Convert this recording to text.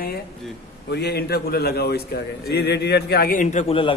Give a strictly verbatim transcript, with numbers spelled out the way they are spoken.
ये जी। और ये इंटरकूलर लगा हुआ है इसके आगे, ये रेडिएटर के आगे इंटरकूलर लगा।